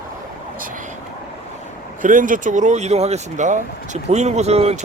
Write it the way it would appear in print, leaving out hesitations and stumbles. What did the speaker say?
자, 그랜저 쪽으로 이동하겠습니다. 지금 보이는 곳은.